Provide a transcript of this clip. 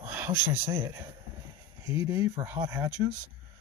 How should I say it? Heyday for hot hatches.